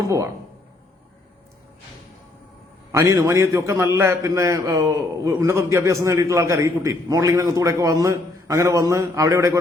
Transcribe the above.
സംഭവമാണ്. അനിയനും അനിയത്തിയും ഒക്കെ നല്ല പിന്നെ ഉന്നത വിദ്യാഭ്യാസം നേടിയിട്ടുള്ള ആൾക്കാർ. ഈ കുട്ടി മോഡലിംഗ് രംഗത്തൂടെയൊക്കെ വന്ന് അങ്ങനെ വന്ന് അവിടെ ഇവിടെയൊക്കെ.